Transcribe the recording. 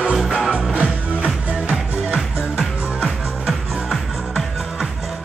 (no speech)